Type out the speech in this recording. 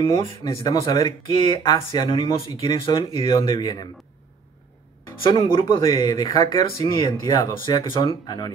Necesitamos saber qué hace Anonymous y quiénes son y de dónde vienen. Son un grupo de hackers sin identidad, o sea que son anónimos.